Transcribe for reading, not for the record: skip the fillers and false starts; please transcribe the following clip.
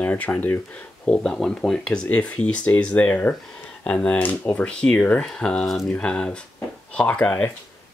There, trying to hold that 1 point, because if he stays there, and then over here you have Hawkeye.